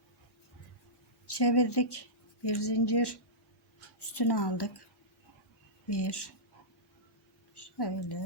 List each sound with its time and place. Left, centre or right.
1.3 s speech: left
5.9 s speech: left
7.5 s a woman's voice: left